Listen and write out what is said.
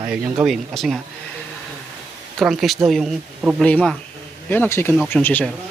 Ayaw niyang gawin kasi nga crankcase daw yung problema. Kaya nag second option si sir.